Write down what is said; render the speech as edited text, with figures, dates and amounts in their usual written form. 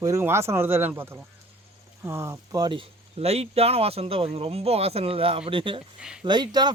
இருக்கும் வாசனை வருதா இல்லைன்னு பார்த்தலாம். அப்பாடி, லைட்டான வாசனை தான் வருது, ரொம்ப வாசனை இல்லை. அப்படி லைட்டான.